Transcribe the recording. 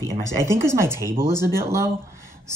In my, I think because my table is a bit low.